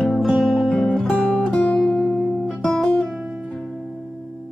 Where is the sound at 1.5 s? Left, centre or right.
Left.